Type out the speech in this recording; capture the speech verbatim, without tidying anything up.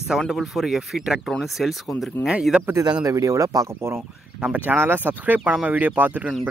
Seven double four F E tractor ஒன்று சேல்ஸ்க்கு வந்திருக்குங்க. இதை பற்றி தாங்க இந்த வீடியோவில் பார்க்க போகிறோம். நம்ம சேனலை சப்ஸ்கிரைப் பண்ணாமல் வீடியோ பார்த்துட்டு.